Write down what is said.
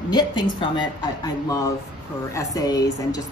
Knit things from it. I love her essays and just